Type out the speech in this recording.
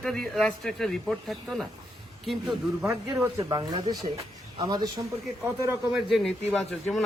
রাষ্ট্রে একটা রিপোর্ট থাকতো না, কিন্তু দুর্ভাগ্যের হচ্ছে বাংলাদেশে আমাদের সম্পর্কে কত রকমের যে নেতিবাচক, যেমন।